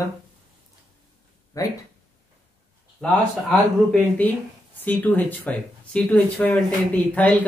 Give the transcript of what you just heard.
Right. Last are group ఏంటి? C2H5. C2H5 అంటే ఏంటి? ఇథైల్.